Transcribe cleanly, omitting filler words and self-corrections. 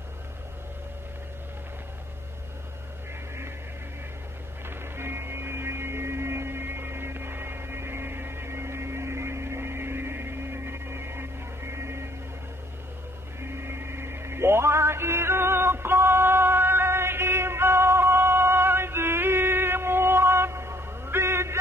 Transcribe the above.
وإذ قال إبراهيم رب.